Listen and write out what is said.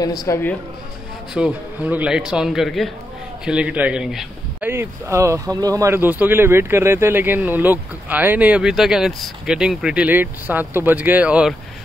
Tennis का भी है। सो हम लोग लाइट्स ऑन करके खेलने की ट्राई करेंगे। भाई हम लोग हमारे दोस्तों के लिए वेट कर रहे थे, लेकिन उन लोग आए नहीं अभी तक and it's getting pretty late। 7 तो बज गए और।